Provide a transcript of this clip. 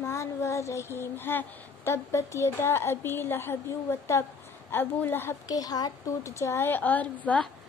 व रहीम है। तब्बत यदा अबी लहब व तब, अबू लहब के हाथ टूट जाए और वह।